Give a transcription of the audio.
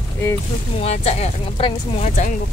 Semua cak ya, ngeprank semua cak nggo.